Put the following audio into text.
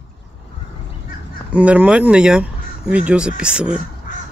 Нормально я видео записываю.